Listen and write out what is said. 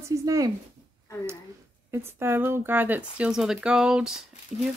What's his name? I don't know. It's the little guy that steals all the gold.